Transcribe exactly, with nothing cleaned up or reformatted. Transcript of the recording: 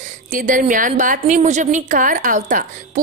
તે દરમિયાન બાતમી મુજબની કાર આવતા.